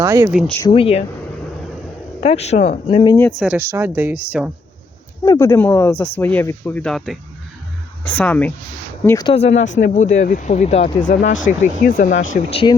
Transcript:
Знає, він чує. Так що не мені це рішать, да і все. Ми будемо за своє відповідати самі. Ніхто за нас не буде відповідати за наші гріхи, за наші вчинки.